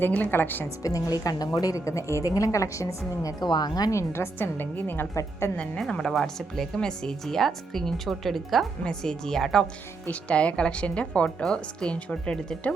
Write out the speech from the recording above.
ഏതെങ്കിലും കളക്ഷൻസ്, ഇപ്പം നിങ്ങൾ ഈ കണ്ടും കൂടി ഇരിക്കുന്ന ഏതെങ്കിലും കളക്ഷൻസ് നിങ്ങൾക്ക് വാങ്ങാൻ ഇൻട്രസ്റ്റ് ഉണ്ടെങ്കിൽ നിങ്ങൾ പെട്ടെന്ന് തന്നെ നമ്മുടെ വാട്സപ്പിലേക്ക് മെസ്സേജ് ചെയ്യുക, സ്ക്രീൻഷോട്ട് എടുക്കുക, മെസ്സേജ് ചെയ്യുക കേട്ടോ. ഇഷ്ടമായ കളക്ഷന്റെ ഫോട്ടോ സ്ക്രീൻഷോട്ട് എടുത്തിട്ട്.